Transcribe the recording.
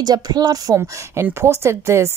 Platform and posted this.